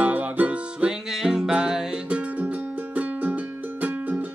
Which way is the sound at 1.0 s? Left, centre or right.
Centre.